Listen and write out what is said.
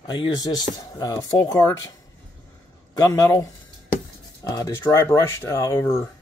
I use this FolkArt gunmetal, just dry brushed over